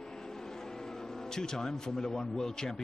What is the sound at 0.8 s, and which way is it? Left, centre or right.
Speech, centre.